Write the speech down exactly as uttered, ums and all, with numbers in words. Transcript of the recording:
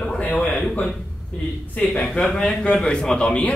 Van-e olyan lyuk, hogy így szépen körbe megyek, körbeviszem a Damírt.